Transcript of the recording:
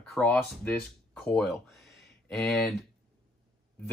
Across this coil. And